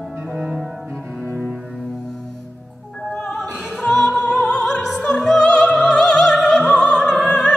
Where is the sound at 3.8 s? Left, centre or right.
Centre.